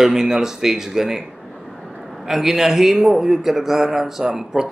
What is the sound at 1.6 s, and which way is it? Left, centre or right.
Vehicle, centre.